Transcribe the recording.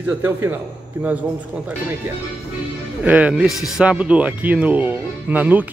Até o final, que nós vamos contar como é que é. Nesse sábado aqui no Nanuque,